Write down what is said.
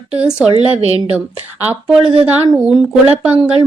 சொல்ல வேண்டும். அப்பொழுதுதான் உன் குழப்பங்கள்.